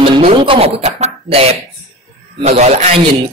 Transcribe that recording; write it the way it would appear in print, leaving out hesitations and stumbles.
Mình muốn có một cái cặp mắt đẹp mà gọi là ai nhìn.